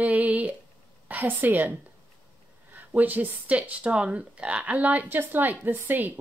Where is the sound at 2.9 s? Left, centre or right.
Right.